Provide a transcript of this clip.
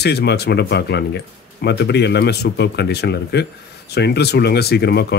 Usage marks மட்டும் பார்க்கலாம் நீங்கள். மற்றபடி எல்லாமே சூப்பர் கண்டிஷனில் இருக்குது. ஸோ இன்ட்ரெஸ்ட் உள்ளவங்க சீக்கிரமாக கால்.